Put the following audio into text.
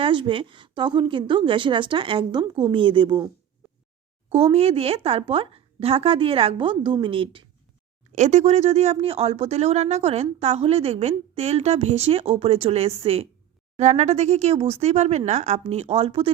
আসবে তখন কিন্তু গ্যাসের আঁচটা একদম কমিয়ে দেব। কমিয়ে দিয়ে তারপর ঢাকা দিয়ে রাখবো 2 মিনিট। এতে করে যদি আপনি অল্প তেলেও রান্না করেন তাহলে দেখবেন তেলটা ভেসে ওপরে চলে এসছে। রান্নাটা দেখে কেউ বুঝতেই পারবেন না আপনি অল্প তেলে।